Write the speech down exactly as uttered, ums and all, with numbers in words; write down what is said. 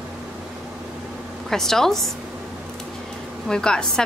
Crystals. We've got seven.